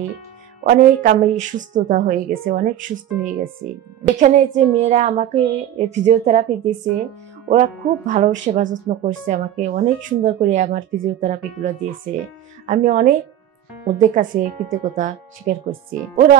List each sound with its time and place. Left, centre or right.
0.7 s speech: right
7.4 s speech: right